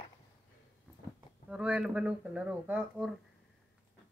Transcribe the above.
Royal blue colour होगा। और।